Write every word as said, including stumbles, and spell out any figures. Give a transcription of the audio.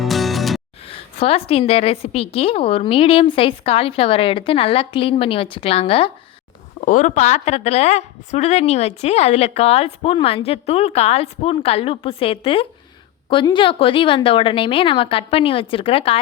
First இந்த ரெசிபிக்கு ஒரு மீடியம் சைஸ் காலிஃப்ளவரை எடுத்து நல்லா க்ளீன் பண்ணி வச்சுக்கலாங்க. ஒரு பாத்திரத்தில் சுடுதண்ணி வச்சு அதில் கால் ஸ்பூன் மஞ்சத்தூள், கால் ஸ்பூன் கல்லுப்பு சேர்த்து கொஞ்சம் கொதி வந்த உடனேயுமே நம்ம கட் பண்ணி வச்சுருக்கிற.